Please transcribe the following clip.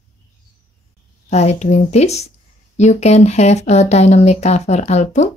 By doing this, you can have a dynamic cover album.